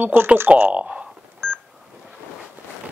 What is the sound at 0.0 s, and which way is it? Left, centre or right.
Speech, right.